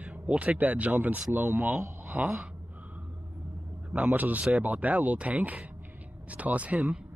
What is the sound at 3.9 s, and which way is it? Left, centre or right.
Speech, centre.